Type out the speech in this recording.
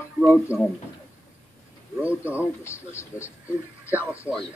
Road to homelessness. Road to homelessness, Mr. California.